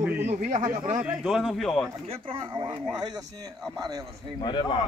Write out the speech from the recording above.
No via arranca branca. E dois no viote. Aqui entrou uma rede assim amarela. Amarelada.